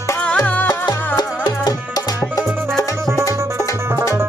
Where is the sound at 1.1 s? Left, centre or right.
Left.